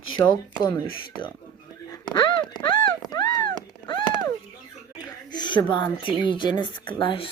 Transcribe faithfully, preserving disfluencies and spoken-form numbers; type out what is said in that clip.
Çok konuştun. Şu bantı iyicene sıkılaştır.